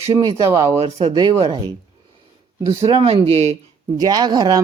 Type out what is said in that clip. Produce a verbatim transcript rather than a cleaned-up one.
लक्ष्मीचा वावर सदैव राहील. दुसरं म्हणजे ज्या घरा.